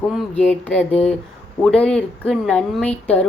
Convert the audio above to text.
ஏற்றது. உடலிற்கு நன்மை தரும்.